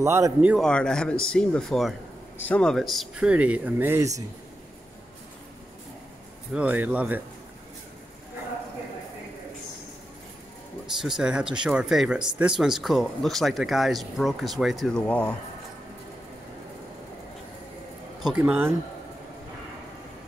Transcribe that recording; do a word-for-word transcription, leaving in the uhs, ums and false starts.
A lot of new art I haven't seen before. Some of it's pretty amazing. Really love it. Sue said I have to show our favorites. This one's cool. Looks like the guy's broke his way through the wall. Pokemon.